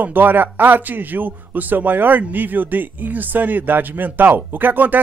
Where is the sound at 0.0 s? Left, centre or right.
Right.